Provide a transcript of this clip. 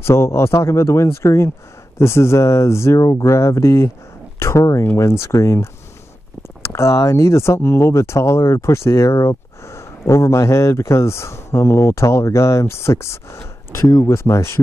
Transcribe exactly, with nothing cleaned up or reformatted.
So I was talking about the windscreen. This is a zero gravity touring windscreen. Uh, I needed something a little bit taller to push the air up over my head because I'm a little taller guy. I'm six two with my shoes.